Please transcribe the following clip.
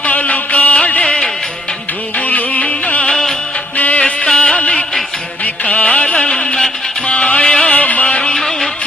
పలుకాడే బంధువులున్నా నేస్తానికి సరికారన్న మాయా మర్మం.